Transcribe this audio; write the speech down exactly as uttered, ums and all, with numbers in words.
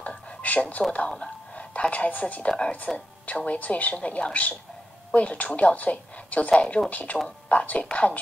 的，神做到了。他差自己的儿子成为罪身的样式，为了除掉罪，就在肉体中把罪判。